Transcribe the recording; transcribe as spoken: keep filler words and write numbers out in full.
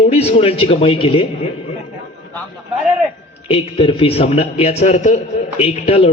एकोणीस गुणांची कमाई केली आहे. एकतर्फी सामना, याचा अर्थ एकटा लढ.